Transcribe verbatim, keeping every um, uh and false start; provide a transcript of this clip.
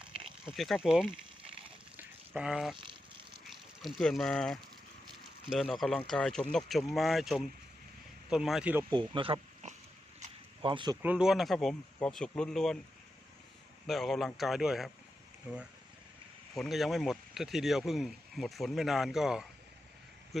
โอเคครับผม พา เพื่อนๆมา เดินออกกำลังกายชมนกชมไม้ชม ต้นไม้ที่เราปลูกนะครับ ความสุขล้วนๆนะครับผมความสุขล้วนๆได้ออกกำลังกายด้วยครับดูว่า ฝนก็ยังไม่หมดทีเดียวเพิ่งหมดฝนไม่นานก็